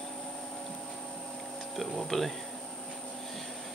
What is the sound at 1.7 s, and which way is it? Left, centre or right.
Music, centre.